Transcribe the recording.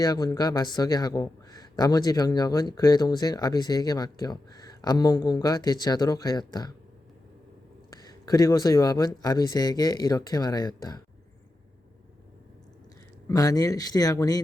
시리아군과 맞서게 하고 나머지 병력은 그의 동생 아비새에게 맡겨 암몬군과 대치하도록 하였다. 그리고서 요압은 아비새에게 이렇게 말하였다. 만일 시리아군이